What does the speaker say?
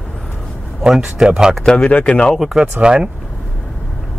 Und der parkt da wieder genau rückwärts rein.